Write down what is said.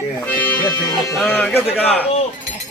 হ্যাঁ, গেছে গা।